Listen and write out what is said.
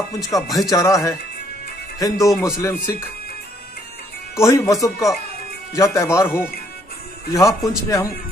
पुंछ का भाईचारा है, हिंदू, मुस्लिम, सिख, कोई मजहब का यह त्यौहार हो, यहाँ पुंछ में हम।